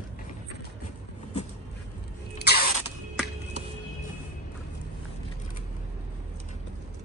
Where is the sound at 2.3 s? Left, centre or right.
Left.